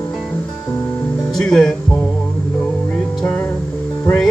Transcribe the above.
To that point of no return.